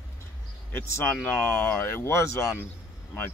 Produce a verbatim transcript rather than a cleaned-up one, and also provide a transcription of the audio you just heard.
It's on, uh, it was on my